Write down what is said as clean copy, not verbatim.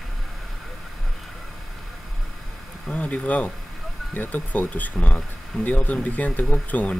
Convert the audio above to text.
Oh, die vrouw. Die had ook foto's gemaakt. En die had in het begin toch ook zo'n.